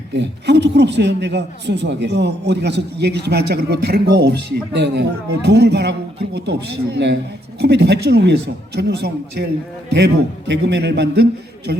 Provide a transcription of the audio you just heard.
예. 아무 조건 없어요. 내가 순수하게. 어디 가서 얘기 좀 하자 그리고 다른 거 없이 네네. 뭐 돈을 바라고 그런 것도 없이 네. 코미디 발전을 위해서 전유성 제일 대부 개그맨을 만든.